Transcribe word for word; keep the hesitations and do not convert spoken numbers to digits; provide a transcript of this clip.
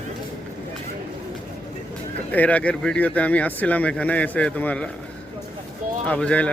এর আগের ভিডিওতে আমি আসছিলাম এখানে, এসে তোমার আবু জাহেল।